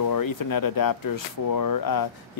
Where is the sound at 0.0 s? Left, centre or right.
Left.